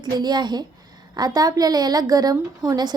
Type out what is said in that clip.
घेतलेली आहे. आता आपल्याला याला गरम होण्यासाठी.